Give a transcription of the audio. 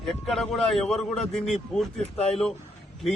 ఎక్కడ కూడా ఎవరు కూడా దీన్ని పూర్తి స్థాయిలో క్లీన్.